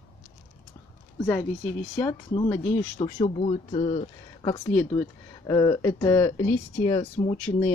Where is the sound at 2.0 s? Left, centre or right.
Centre.